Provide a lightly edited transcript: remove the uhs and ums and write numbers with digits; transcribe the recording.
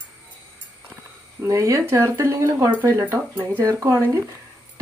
നെയ്യ് ചേർത്തില്ലെങ്കിലും കുഴപ്പമില്ല കേട്ടോ. നെയ്യ് ചേർക്കുവാണെങ്കിൽ.